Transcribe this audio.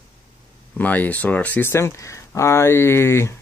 My solar system. I